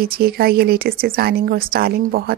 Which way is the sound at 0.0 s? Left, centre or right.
Right.